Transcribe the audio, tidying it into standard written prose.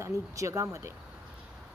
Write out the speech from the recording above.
आणि जगामध्ये.